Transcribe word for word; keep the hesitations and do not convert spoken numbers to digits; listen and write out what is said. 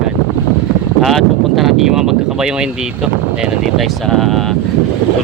At pupunta natin yung mga magkakabayo ngayon dito. Ayan, nandito tayo sa.